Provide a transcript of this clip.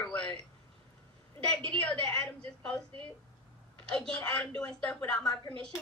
What? That video that Adam just posted. Again, Adam doing stuff without my permission.